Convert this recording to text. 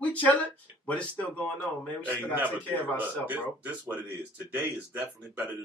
We chilling, but it's still going on, man. We still got to take care of ourselves, bro. This what it is. Today is definitely better than